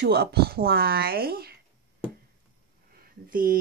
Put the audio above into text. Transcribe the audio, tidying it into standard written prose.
To apply the